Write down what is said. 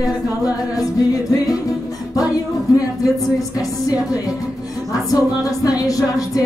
Зеркала разбиты, поют мертвецы с кассеты о сладостной жажде.